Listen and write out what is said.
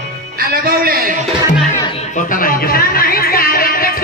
ଆଲୋ ବଉଳେ। କଥା ନାହିଁ। କଥା ନାହିଁ, ଡାଇରେକ୍ଟ।